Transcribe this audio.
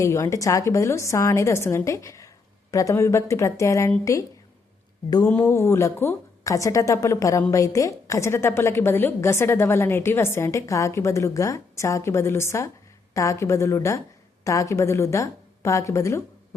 అంటే చాకి బదులు సా అనేది వస్తుంది. అంటే ప్రథమ విభక్తి ప్రత్యయాలంటే డూము ఊలకు కచట తప్పలు పరంబైతే కచట తప్పలకి బదులు గసట దవలు అనేటివి వస్తాయి. అంటే కాకి బదులు గ, చాకి బదులు స, టాకి బదులు డ, తాకి బదులు ద, పాకి బదులు.